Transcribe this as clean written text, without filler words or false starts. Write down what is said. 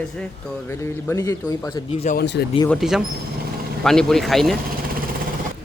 છે તો વહેલી વહેલી બની જાય તો અહીં પાસે દીવ જવાનું છે, દીવ વટી જામ પાણીપુરી ખાઈને.